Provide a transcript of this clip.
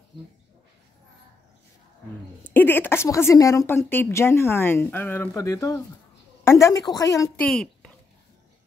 Hindi, itaas mo kasi meron pang tape dyan, Han. Ay, meron pa dito. Ang dami ko kayang tape.